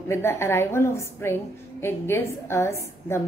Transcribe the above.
With the arrival of spring, it gives us the